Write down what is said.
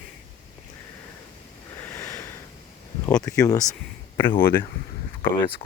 Отакі у нас пригоди в Кам'янському.